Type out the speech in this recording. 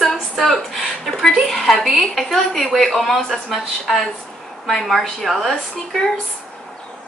So stoked. They're pretty heavy. I feel like they weigh almost as much as my Margiela sneakers.